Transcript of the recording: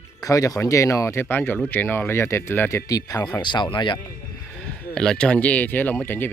Khơi cho khoản dây nó thế bán cho lúc trẻ nó là giờ thì là thì phẳng phẳng sầu nó vậy là chọn dây thế là mới chọn dây.